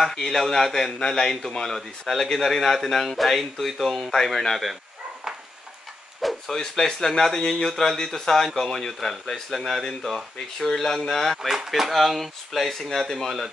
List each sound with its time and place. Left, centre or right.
0.0 s speech: centre
6.5 s speech: centre
7.6 s speech: centre
11.4 s speech: centre